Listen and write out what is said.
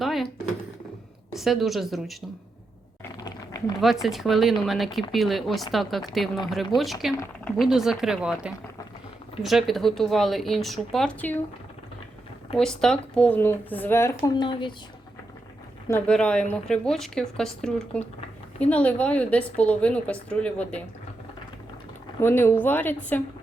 Все дуже зручно. 20 хвилин у мене кипіли ось так активно грибочки. Буду закривати. Вже підготували іншу партію. Ось так, повну зверху навіть. Набираємо грибочки в каструльку і наливаю десь половину каструлі води. Вони уваряться.